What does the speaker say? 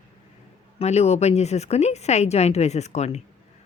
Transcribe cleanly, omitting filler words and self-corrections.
మళ్ళీ ఓపెన్ చేసేసుకొని side joint వేసేసుకోండి.